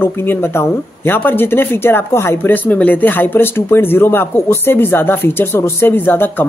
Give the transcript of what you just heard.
Opinion बताऊं, यहाँ पर जितने फीचर आपको हाइपरओएस में मिले थे, हाइपरओएस 2.0 में आपको उससे भी ज्यादा फीचर्स और उससे भी ज्यादा।